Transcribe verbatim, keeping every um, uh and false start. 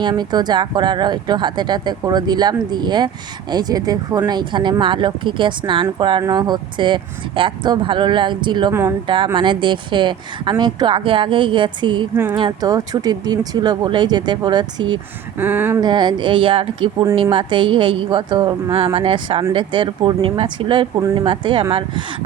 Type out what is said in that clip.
আমি তো যা করার একটু হাতে টাতে করে দিলাম। দিয়ে এই যে দেখুন, এইখানে মা লক্ষ্মীকে স্নান করানো হচ্ছে। এত ভালো লাগছিল মনটা মানে দেখে। আমি একটু আগে আগেই গেছি, তো ছুটির দিন ছিল বলেই যেতে পেরেছি। এই আর কি পূর্ণিমাতেই, এই গত মানে সানডেতে পূর্ণিমা ছিল, এই পূর্ণিমাতেই আমার।